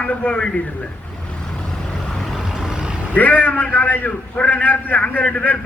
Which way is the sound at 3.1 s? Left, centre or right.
Left.